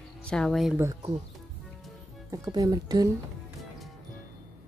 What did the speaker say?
Sawah mbahku. Aku pengen medun.